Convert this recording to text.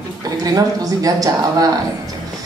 Pellegrino Artusi viaggiava.